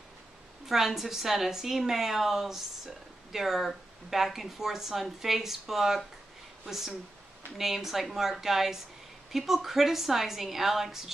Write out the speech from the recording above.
Friends have sent us emails. There are back and forths on Facebook with some names like Mark Dice. People criticizing Alex.